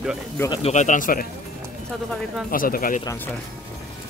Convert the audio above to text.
Dua kali transfer ya? Satu kali transfer. Oh, satu kali transfer.